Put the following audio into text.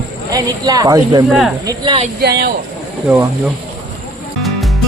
ભાવેશભાઈ મળી ગયા. જો આમ જો.